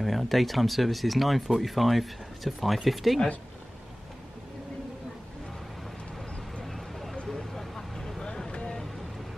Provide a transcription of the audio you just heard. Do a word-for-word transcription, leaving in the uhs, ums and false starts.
Here we are, daytime services nine forty-five to five fifteen.